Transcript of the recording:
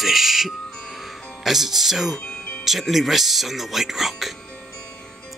Fish, as it so gently rests on the white rock.